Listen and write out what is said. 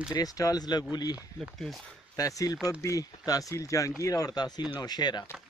درې سټالز لګولي، تحصیل Pabbi, تحصیل جهانګیر او تحصیل Nowshera.